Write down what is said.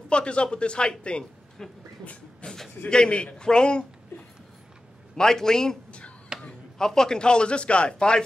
Fuck is up with this height thing? You gave me Chrome, Mike Lean. How fucking tall is this guy? 5.